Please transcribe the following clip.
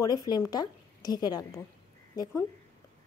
করে ফ্লেমটা ঢেকে রাখবো। দেখুন।